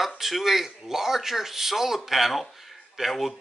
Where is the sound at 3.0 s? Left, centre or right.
Centre.